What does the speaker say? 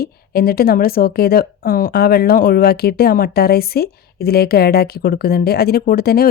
എന്നിട്ട് നമ്മൾ സോക്ക് ചെയ്ത ആ വെള്ളം ഒഴിവാക്കിയിട്ട് ആ മട്ട റൈസ് ഇതിലേക്ക് ആഡാക്കി കൊടുക്കുന്നുണ്ട്. അതിന് കൂടെ തന്നെ.